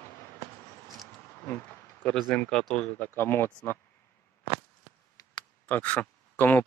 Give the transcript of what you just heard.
Корзинка теж така моцна. Так що, кому